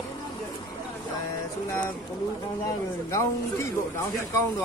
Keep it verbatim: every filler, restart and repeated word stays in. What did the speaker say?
အဲဆိုလာဘလူကောင်းစားနောင်ထိပေါ့နောင်ထိကောင်းသွား။